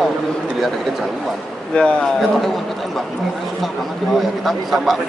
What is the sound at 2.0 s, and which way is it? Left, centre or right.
Speech, centre.